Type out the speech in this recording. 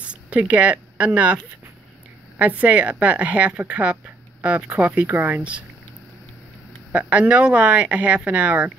To get enough, I'd say about a half a cup of coffee grinds. But no lie, a half an hour.